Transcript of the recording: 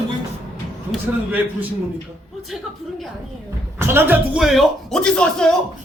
경찰은 왜 부르신 겁니까? 제가 부른 게 아니에요. 저 남자 누구예요? 어디서 왔어요?